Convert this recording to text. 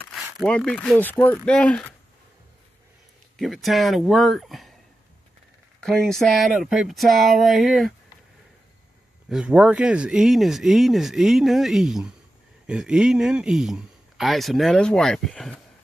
One big little squirt there. Give it time to work. Clean side of the paper towel right here. It's working, it's eating, it's eating, it's eating, and eating. It's eating and eating. All right, so now let's wipe it.